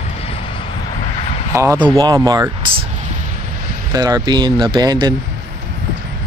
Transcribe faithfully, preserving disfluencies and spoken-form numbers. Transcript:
All the Walmarts that are being abandoned.